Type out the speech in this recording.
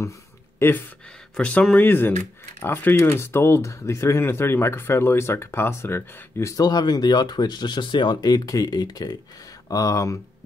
If for some reason, after you installed the 330 microfarad low ESR capacitor, you're still having the yaw twitch, let's just say on 8K, 8K.